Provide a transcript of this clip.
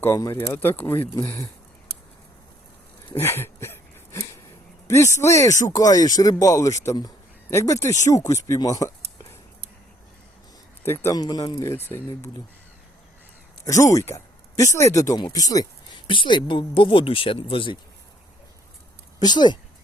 Камері, а так видно. Пішли, шукаєш, рибалиш там. Якби ти щуку спіймала. Так там вона не це не буде. Жуйка, пішли додому, пішли. Пішли, бо воду ще возить. Пішли.